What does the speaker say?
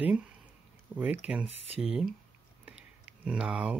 We can see now.